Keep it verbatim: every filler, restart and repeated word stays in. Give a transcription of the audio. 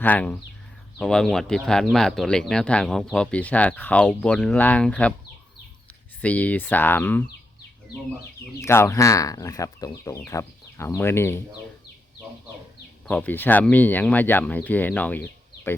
ทาง เพราะว่างวดที่ผ่านมาตัวเลขแนวทางของพอปีชาเขาบนล่างครับ สี่สาม เก้าห้านะครับ ตรงๆครับเอาเมื่อนี้ พอปีชามีหยังมาย้ำให้พี่ให้น้องอีกไป